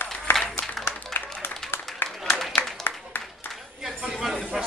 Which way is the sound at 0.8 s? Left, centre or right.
Left.